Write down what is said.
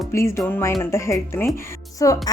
Please don't mind ಅಂತ ಹೇಳ್ತೀನಿ. So.